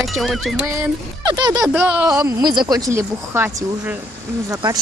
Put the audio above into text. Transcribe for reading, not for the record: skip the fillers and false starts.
Чё, man? Да-да-да, мы закончили бухать и уже, ну, закат.